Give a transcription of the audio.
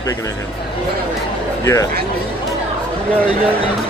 Bigger than him. Yeah.